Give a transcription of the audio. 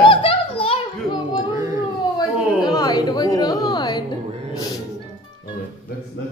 That was live. Why did I hide? Why did I hide? Alright, let's.